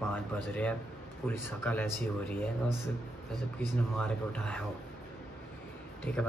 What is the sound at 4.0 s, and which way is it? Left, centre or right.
Speech, centre.